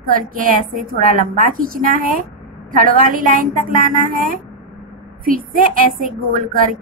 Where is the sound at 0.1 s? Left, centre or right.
Right.